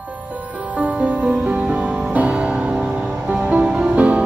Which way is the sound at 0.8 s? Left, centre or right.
Right.